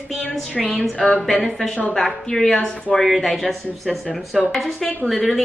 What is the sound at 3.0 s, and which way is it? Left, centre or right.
A woman's voice, centre.